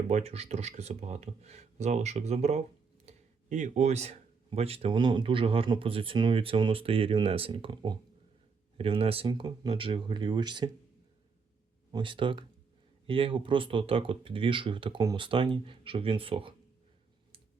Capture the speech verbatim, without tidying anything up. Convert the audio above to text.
Бачу, що трошки забагато. Залишок забрав. І ось, бачите, воно дуже гарно позиціонується, воно стає рівнесенько. О, рівнесенько на джиг-голівочці. Ось так. І я його просто отак от підвішую в такому стані, щоб він сох.